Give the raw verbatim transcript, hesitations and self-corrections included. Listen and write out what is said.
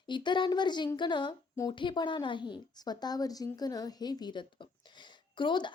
इतरांवर जिंकणं मोठेपणा नाही, स्वतःवर जिंकणं हे वीरत्व. क्रोध.